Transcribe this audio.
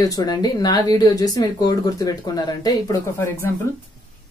చూడండి, నా వీడియో చూసి మీరు కోడ్ గుర్తు పెట్టుకున్నారంటే ఇప్పుడు ఒక ఫర్ ఎగ్జాంపుల్.